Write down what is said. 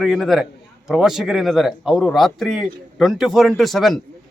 ಏನಿದ್ದಾರೆ, ಪ್ರವಾಸಿಗರು ಏನಿದ್ದಾರೆ, ಅವರು ರಾತ್ರಿ 24x7.